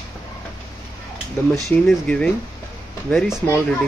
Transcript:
The machine is giving very small reading.